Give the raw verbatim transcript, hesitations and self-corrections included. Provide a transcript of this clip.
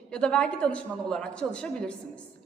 Ya da vergi danışmanı olarak çalışabilirsiniz.